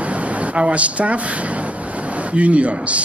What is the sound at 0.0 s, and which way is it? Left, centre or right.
Speech, right.